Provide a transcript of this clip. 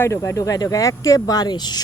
ডোকায় ডোকায় ডোকায় একেবারে।